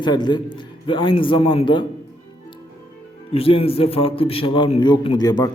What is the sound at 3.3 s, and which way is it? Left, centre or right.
A man's voice, left.